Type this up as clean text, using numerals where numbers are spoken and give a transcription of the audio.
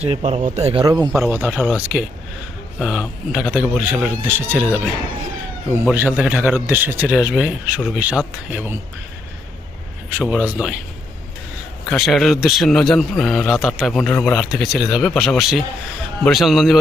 পারাবত 11 এবং পারাবত 18 আজকে ঢাকা থেকে বরিশালের উদ্দেশ্যে ছেড়ে যাবে এবং বরিশাল থেকে ঢাকার উদ্দেশ্যে ছেড়ে আসবে সুরভি 7 এবং শুভরাজ 9। কাশিয়াহাটের উদ্দেশ্যে নৌযান রাত 8টায় 15 নম্বর 8 থেকে ছেড়ে যাবে। পাশাপাশি বরিশাল নন্দী।